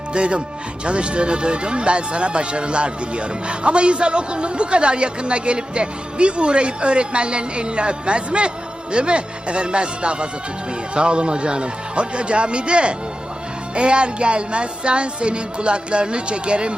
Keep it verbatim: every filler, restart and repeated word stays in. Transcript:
Duydum. Çalıştığını duydum. Ben sana başarılar diliyorum. Ama insan okulunun bu kadar yakınına gelip de bir uğrayıp öğretmenlerin elini öpmez mi? Değil mi? Efendim ben sizi daha fazla tutmayayım. Sağ olun hoca hanım. Hoca camide. Eğer gelmezsen senin kulaklarını çekerim.